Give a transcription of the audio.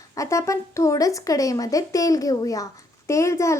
आता आपण थोडंच कढईमध्ये तेल घेऊया. तेल झालं.